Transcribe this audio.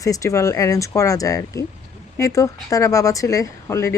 Festival arrange করা যায় আর কি। এই তো তারা বাবা ছেলে অলরেডি।